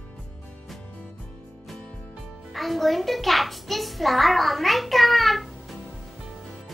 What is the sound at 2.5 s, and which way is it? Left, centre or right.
A child's voice, centre.